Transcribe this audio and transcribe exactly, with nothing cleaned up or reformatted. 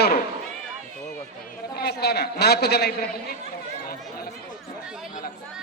ಪ್ರಥಮ ಸ್ಥಾನ ನಾಲ್ಕು ಜನ ಇದ್ರೆ ಬನ್ನಿ.